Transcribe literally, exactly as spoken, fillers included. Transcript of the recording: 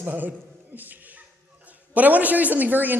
Mode. But I want to show you something very